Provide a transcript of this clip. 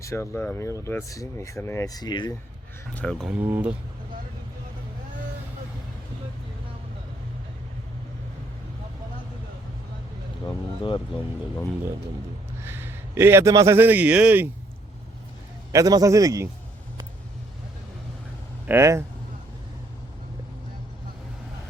ইনশাআল্লাহ আমিও ভালো আছি। এখানে আইছি, এই যে আর গন্ধ। গন্ধ আর গন্ধ, গন্ধ আর গন্ধ। এই এত মাছ আছে নাকি? এই এত মাছ আছে নাকি? হ্যাঁ।